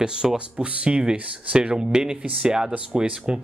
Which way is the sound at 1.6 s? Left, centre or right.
Right.